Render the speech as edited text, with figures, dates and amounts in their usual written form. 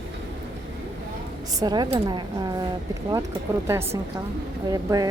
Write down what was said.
Зсередини підкладка крутесенька. Якби.